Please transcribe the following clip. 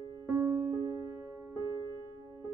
(no speech)